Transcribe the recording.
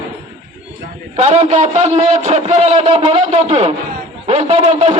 कारण का आताच मी एक शेतकऱ्याला बोलत होतो, बोलता बोलता.